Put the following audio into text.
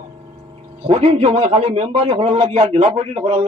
কঠিন সময় খালি মেম্বারি করার লাগি আর জেলা পরিষদ করার।